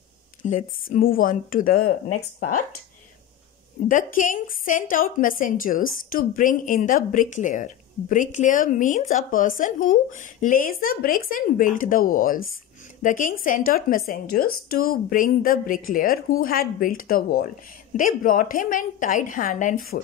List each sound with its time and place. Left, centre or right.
0.4 s speech: left
3.9 s speech: left